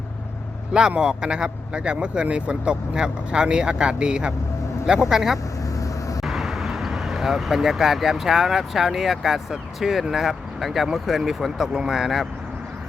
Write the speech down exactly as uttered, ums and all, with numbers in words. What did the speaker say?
ล่าหมอกกันนะครับ หลังจากเมื่อคืนมีฝนตกนะครับ เช้านี้อากาศดีครับ แล้วพบกันครับ เอ่อบรรยากาศยามเช้านะครับ เช้านี้อากาศสดชื่นนะครับ หลังจากเมื่อคืนมีฝนตกลงมานะครับ